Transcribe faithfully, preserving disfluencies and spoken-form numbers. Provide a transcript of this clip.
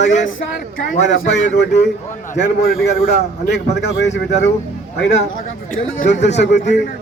అలాగే వారి అబ్బాయి అయినటువంటి జగన్మోహన్ రెడ్డి గారు కూడా అనేక పథకాలు ప్రవేశపెట్టారు. అయినా దురదృష్టం కొద్దీ.